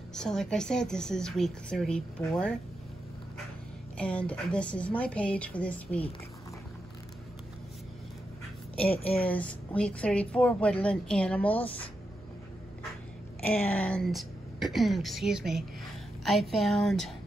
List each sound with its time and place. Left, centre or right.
0.1 s speech: centre
4.0 s speech: centre
8.9 s speech: left
9.2 s speech: centre
13.7 s speech: centre